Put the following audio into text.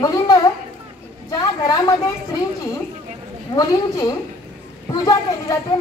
मुलींनो, ज्या घरामध्ये स्त्रीची, मुलींची पूजा केली जाते.